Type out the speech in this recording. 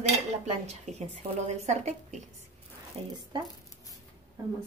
De la plancha, fíjense, o lo del sartén, fíjense. Ahí está. Vamos.